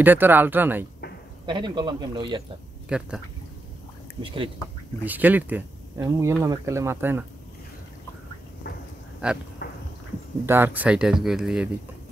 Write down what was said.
এটা তোর আলট্রা নাই। হেডিং করলাম কেমনে ওই একটা কেরতা? মুশকিল। বিশকেলিতে মুই এলাম এককালে মাথায় না। আর ডার্ক সাইড আজকে দিয়ে দিক।